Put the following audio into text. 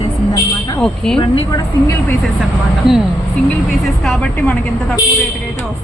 అనమాట. ఇవన్నీ కూడా సింగిల్ పీసెస్ అన్నమాట. సింగిల్ పీసెస్ కాబట్టి మనకి ఎంత తక్కువ రేటుకి అయితే.